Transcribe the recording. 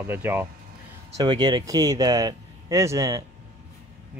The jaw. So we get a key that isn't.